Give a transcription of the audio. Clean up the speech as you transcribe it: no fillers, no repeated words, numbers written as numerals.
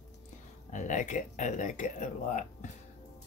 I like it. I like it a lot.